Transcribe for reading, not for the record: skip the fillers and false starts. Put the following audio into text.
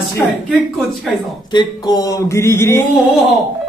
近い、結構近いぞ。結構ギリギリ。おお。